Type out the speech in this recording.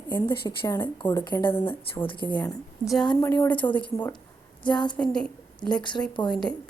എന്ത് ശിക്ഷയാണ് കൊടുക്കേണ്ടതെന്ന് ചോദിക്കുകയാണ്. ജാൻമണിയോട് ചോദിക്കുമ്പോൾ ജാസ്മിന്റെ ലക്ഷറി പോയിന്റ്.